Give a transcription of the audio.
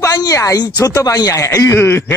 방이야, 이 조또방이야. 에휴.